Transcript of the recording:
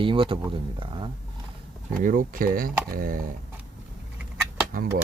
인버터 보드입니다. 지금 이렇게 한번.